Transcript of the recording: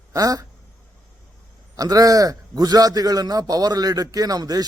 ಅಂದ್ರೆ ಗುಜರಾತಿಗಳನ್ನ ಪವರ್ ಇಡಕ್ಕೆ ನಮ್ಮ ದೇಶ.